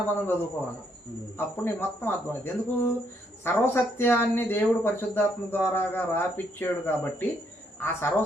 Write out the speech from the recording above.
నిబంధన చదువుకోవాలి. అప్పుడు నీకు మొత్తం అర్థమైంది. ఎందుకు? సర్వసత్యాన్ని దేవుడు పరిశుద్ధాత్మ ద్వారాగా రాపిచ్చాడు కాబట్టి ఆ సర్వ.